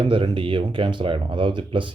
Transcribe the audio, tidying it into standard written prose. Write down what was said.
இந்த ரெண்டு ஏவும் கேன்சல் ஆகிடும். அதாவது ப்ளஸ்.